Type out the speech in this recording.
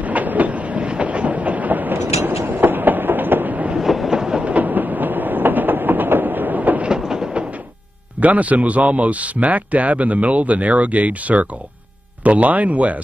Gunnison was almost smack dab in the middle of the narrow gauge circle. The line west